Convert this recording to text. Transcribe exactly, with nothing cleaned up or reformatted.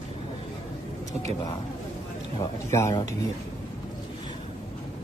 ဟုတ်ကဲ့ပါ။အဲ့တော့အဓိကကတော့ဒီနေ့။